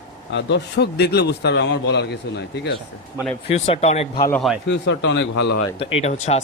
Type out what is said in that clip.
আর দর্শক দেখলে বুঝতে পারবে, আমার বলার কিছু নাই, ঠিক আছে। মানে ফিউচারটা অনেক ভালো হয়। ফিউচারটা অনেক ভালো হয়। তো এটা হচ্ছে।